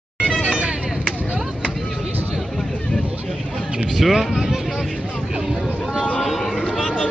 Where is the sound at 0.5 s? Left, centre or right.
Right.